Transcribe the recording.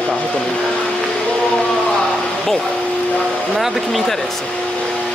Carro também. Bom, nada que me interessa.